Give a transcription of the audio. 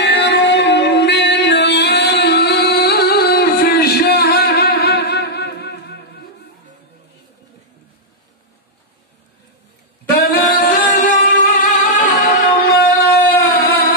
من ألف شهر. تنزل.